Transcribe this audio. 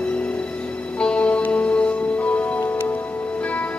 (no speech)